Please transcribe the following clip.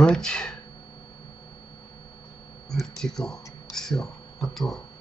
Vertical. Все, готово.